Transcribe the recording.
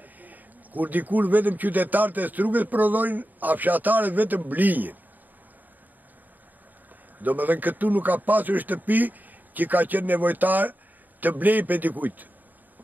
Kur dikur vetëm qytetarët e Strugës prodhojnë, a fshatarët vetëm blinjin. Domethënë këtu nuk ka pasur shtëpi që ka qenë nevojtar të blejë pe dikujt.